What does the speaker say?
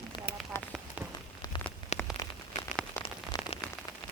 สารพัด